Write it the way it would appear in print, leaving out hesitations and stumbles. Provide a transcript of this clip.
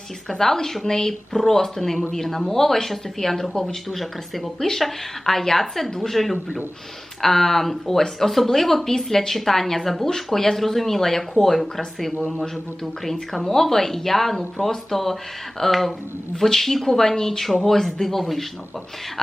Всі сказали, що в неї просто неймовірна мова, що Софія Андрухович дуже красиво пише, а я це дуже люблю. Ось, особливо після читання Забужко я зрозуміла, якою красивою може бути українська мова, і я ну просто в очікуванні чогось дивовижного.